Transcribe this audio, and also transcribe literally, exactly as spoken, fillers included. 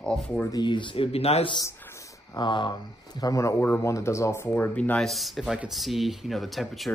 All four of these. It would be nice um, if I'm gonna order one that does all four, it'd be nice if I could see, you know, the temperature.